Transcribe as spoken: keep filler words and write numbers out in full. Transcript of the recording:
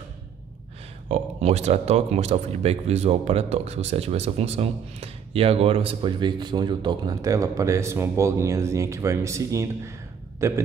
Ó, mostrar toque, mostrar o feedback visual para toque. Se você ativar essa função. E agora você pode ver que onde eu toco na tela aparece uma bolinhazinha que vai me seguindo. Dependendo